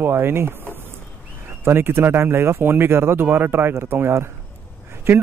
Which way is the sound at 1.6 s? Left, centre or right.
Right.